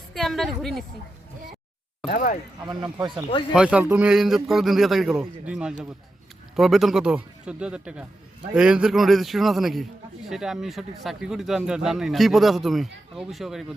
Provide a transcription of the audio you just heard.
আজকে আমরা ঘুরে নিছি। আমার নাম ফয়সাল। ফয়সাল, তুমি এই এনজিও কতদিন দিয়ে চাকরি করো? 2 মাস যাবত। তোমার বেতন কত? 14,000 টাকা। এই এনজিওর কোনো রেজিস্ট্রেশন আছে নাকি? সেটা আমি সঠিক চাকরি করি তো আমি তো আর জানি না। কি পদে আছো তুমি? অফিস সহকারী পদে।